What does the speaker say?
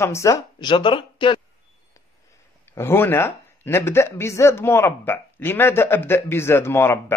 5 جذر 3. هنا نبدأ ب Z مربع. لماذا أبدأ ب Z مربع؟